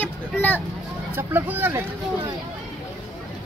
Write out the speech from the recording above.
चपलं कोण झाले?